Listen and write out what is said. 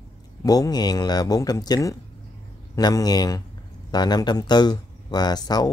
4.000 là 490, 5.000 là 540 và 6.